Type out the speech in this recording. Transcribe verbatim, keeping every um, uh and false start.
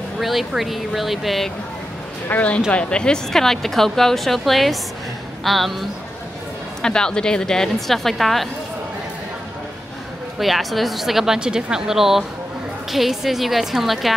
Really pretty, really big. I really enjoy it. But this is kind of like the Coco Showplace, um, about the Day of the Dead and stuff like that. But yeah, so there's just like a bunch of different little cases you guys can look at.